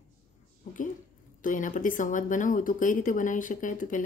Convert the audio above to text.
Okay, તો એના પરથી સંવાદ બનાવવો હોય તો કઈ રીતે બનાવી શકાય? તો પહેલાં